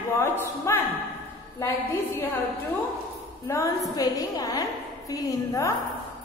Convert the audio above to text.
Watchman. Like this you have to learn spelling and fill in the.